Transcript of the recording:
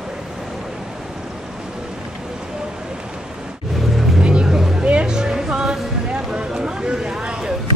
And you can fish and hunt, whatever.